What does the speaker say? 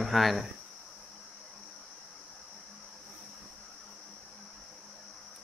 2 này.